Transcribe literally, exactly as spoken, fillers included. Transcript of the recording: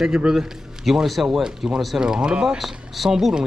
Thank you, brother. You want to sell what? You want to sell it a hundred bucks? cent boules, on.